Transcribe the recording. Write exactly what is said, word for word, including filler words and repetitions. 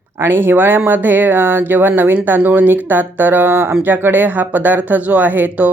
आणि हिवाळ्यामध्ये जेव्हा नवीन तांदूळ निघतात तर आमच्याकडे हा पदार्थ जो आहे तो.